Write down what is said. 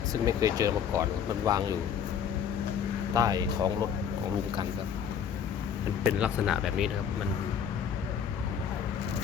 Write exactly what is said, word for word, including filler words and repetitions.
ซึ่งไม่เคยเจอมาก่อน มันวางอยู่ ใต้ท้องรถของลุงกันครับ มันเป็นลักษณะแบบนี้นะครับ มัน